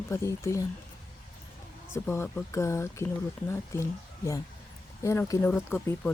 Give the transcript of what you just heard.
Pa dito yan. So baka pagka kinurot natin, yan. Yan o, kinurot ko, people.